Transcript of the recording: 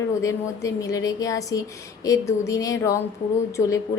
রোদের মধ্যে মেলে রেখে আসি, এর দুদিনের রং পুরো জ্বলে পুড়ে।